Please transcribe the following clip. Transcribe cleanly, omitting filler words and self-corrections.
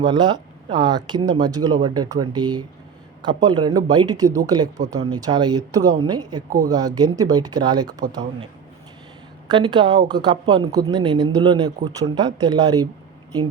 వల్ల ఆ కింద మజ్జిగలో పడ్డటువంటి కప్పలు రెండు బయటికి దూకలేకపోతా ఉన్నాయి. చాలా ఎత్తుగా ఉన్నాయి, ఎక్కువగా గెంతి బయటికి రాలేకపోతూ ఉన్నాయి. కనుక ఒక కప్ప అనుకుంది, నేను ఇందులోనే కూర్చుంటా, తెల్లారి.